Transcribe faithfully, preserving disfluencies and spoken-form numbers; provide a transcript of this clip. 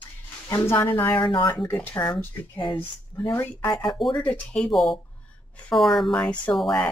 Amazon and I are not in good terms because whenever I, I ordered a table for my Silhouette.